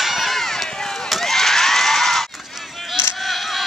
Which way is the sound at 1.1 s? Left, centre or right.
Centre.